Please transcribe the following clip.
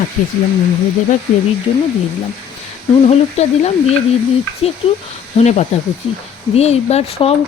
মাখিয়েছিলাম নুন হলুদ, এবার গ্রেভির জন্য দিয়ে দিলাম। নুন হলুদটা দিলাম, দিয়ে দিয়ে দিচ্ছি একটু ধনে পাতা কুচি। দিয়ে এবার সব।